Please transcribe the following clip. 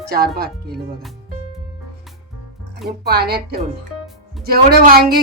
चार भाग केले बघा आणि पाण्यात ठेवले. जेवढे वांगे.